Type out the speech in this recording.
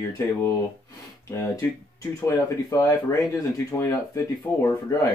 Your table 220.55 for ranges and 220.54 for dryers.